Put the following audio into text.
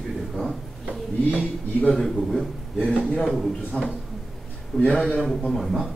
될까? 2, 2가 될 거고요. 얘는 1하고 루트 3. 그럼 얘랑 얘랑 곱하면 얼마?